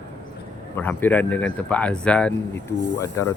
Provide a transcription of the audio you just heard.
Berhampiran dengan tempat azan, itu antara